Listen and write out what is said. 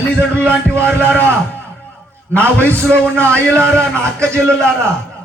తల్లిదండ్రులు లాంటి వారులారా, నా వయసులో ఉన్న అయ్యలారా, నా అక్క చెల్లెలారా,